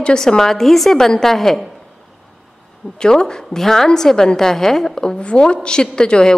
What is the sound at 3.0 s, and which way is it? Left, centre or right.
A woman's voice, centre.